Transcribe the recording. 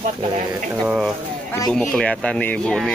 Oh, ibu mau kelihatan nih ibu nih.